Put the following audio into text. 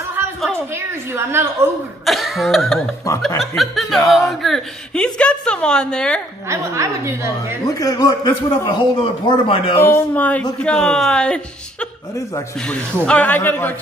I don't have as much hair as you. I'm not an ogre. Oh my God. An ogre. He's got some on there. I would do that again. Look at it. Look, this went up a whole other part of my nose. Oh my gosh. Look at those. That is actually pretty cool. All right, I got to go.